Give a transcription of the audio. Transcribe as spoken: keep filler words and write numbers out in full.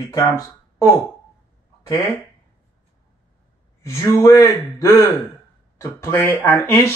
Becomes O. Okay? Jouer de, to play an instrument.